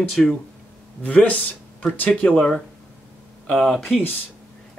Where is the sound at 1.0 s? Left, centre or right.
Left.